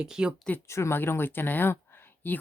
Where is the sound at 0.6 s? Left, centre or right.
Left.